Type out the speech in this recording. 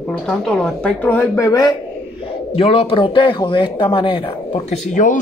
Por lo tanto, los espectros del bebé yo lo protejo de esta manera, porque si yo